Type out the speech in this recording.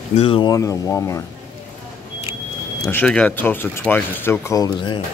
This is the one in the Walmart. I should got toasted twice. It's still cold as hell.